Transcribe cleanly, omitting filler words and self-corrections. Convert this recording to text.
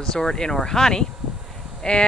Resort in Orhani.